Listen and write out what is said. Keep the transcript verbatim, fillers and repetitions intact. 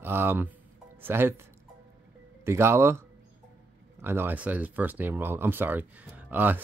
Um, Sahith Theegala. I know I said his first name wrong. I'm sorry. Uh,